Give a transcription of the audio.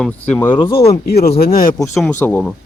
З цим аерозолем і розганяє по всьому салону.